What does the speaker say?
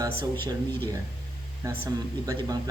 Social media, nasa iba't ibang